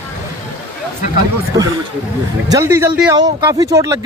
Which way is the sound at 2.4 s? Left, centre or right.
Centre.